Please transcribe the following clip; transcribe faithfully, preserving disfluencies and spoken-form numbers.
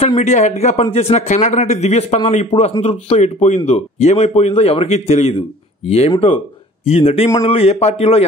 Media head గా పనిచేసిన కన్నడ నటి దివ్య స్పందన ఇప్పుడు అసంతృప్తితో ఎటుపోయిందో ఏమైపోయిందో ఎవరికీ తెలియదు. ఏమిటో ఈ నటీమణులు ఏ పార్టీలో.